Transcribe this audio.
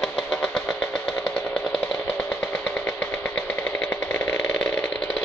(no speech)